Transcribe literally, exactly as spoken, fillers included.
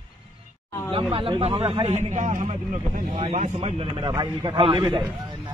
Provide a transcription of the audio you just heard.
लंबा लंबा हमरा खाली हिनका हमरा दुनू के बात समझ लेने मेरा भाई, इनका खाली लेबे जाए।